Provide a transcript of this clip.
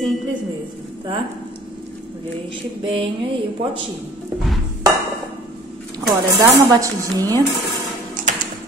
Simples mesmo, tá? Enche bem aí o potinho. Agora, dá uma batidinha.